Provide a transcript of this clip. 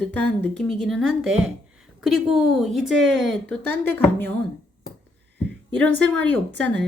듯한 느낌이기는 한데, 그리고 이제 또 딴 데 가면 이런 생활이 없잖아요.